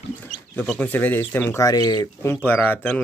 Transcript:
După cum se vede, este mâncare cumpărată, nu.